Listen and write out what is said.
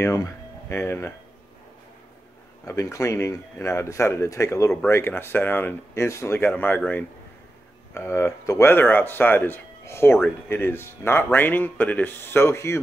And I've been cleaning, and I decided to take a little break, and I sat down and instantly got a migraine. The weather outside is horrid. It is not raining, but it is so humid.